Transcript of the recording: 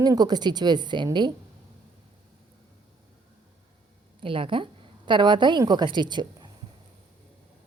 ఇంకొక స్టిచ్ వేసేయండి ఇలాగా. తర్వాత ఇంకొక స్టిచ్.